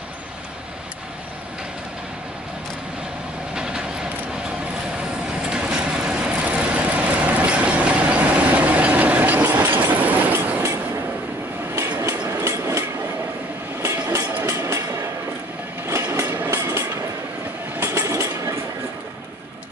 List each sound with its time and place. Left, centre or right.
3.5 s vehicle: centre
5.5 s vehicle: centre; by 10.6 s right
12.0 s train: right
13.8 s train: right
15.9 s train: right
17.8 s a sound: right